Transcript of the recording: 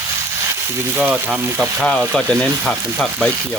พี่วินก็ทำกับข้าวก็จะเน้นผักเป็นผักใบเขียว